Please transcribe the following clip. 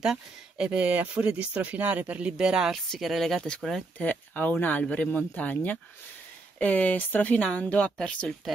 E a furia di strofinare per liberarsi, che era legata sicuramente a un albero in montagna, strofinando ha perso il